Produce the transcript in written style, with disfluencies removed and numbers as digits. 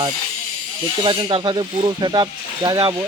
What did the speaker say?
আর দেখতে পাচ্ছেন তার সাথে পুরো সেট আপ যা যা।